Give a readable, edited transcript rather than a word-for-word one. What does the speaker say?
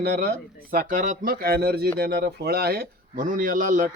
देणारं, सकारात्मक एनर्जी देणारं फळ आहे, म्हणून याला.